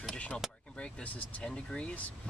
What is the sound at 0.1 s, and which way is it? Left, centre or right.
Vehicle, left.